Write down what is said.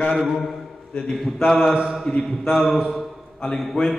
Cargo de diputadas y diputados al encuentro.